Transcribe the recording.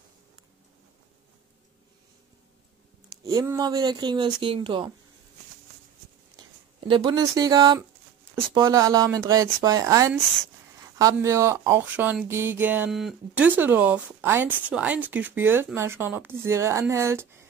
Immer wieder kriegen wir das Gegentor. In der Bundesliga, Spoiler-Alarm in 3, 2, 1, haben wir auch schon gegen Düsseldorf 1:1 gespielt. Mal schauen, ob die Serie anhält.